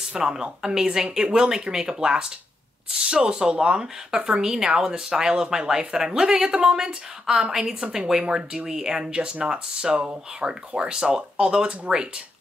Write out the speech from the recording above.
Phenomenal, amazing. It will make your makeup last so, so long. But for me now, in the style of my life that I'm living at the moment, I need something way more dewy and just not so hardcore. So although it's great,